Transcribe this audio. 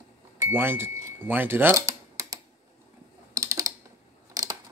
Wind it up.